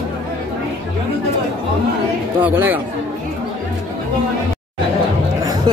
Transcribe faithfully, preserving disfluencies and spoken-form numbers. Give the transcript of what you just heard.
Toma, colega.